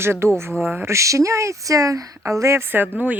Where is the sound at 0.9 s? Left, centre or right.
Right.